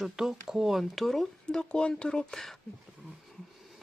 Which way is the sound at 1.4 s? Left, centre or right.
Left.